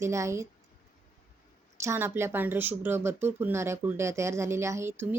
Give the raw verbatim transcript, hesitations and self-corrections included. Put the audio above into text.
आहेत. छान आपल्या पांढऱ्या शुभ्र भरपूर फुलणाऱ्या कुरडया तयार झालेल्या आहेत. तुम्ही.